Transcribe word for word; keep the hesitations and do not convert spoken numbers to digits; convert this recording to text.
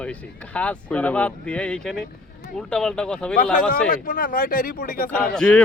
হয়েছে। কাজ করা বাদ দিয়ে এইখানে উল্টা পাল্টা কথা বলে লাভ আছে? লাগবো না, নয়টায় রিপোর্টিং আছে। কাজ। যে।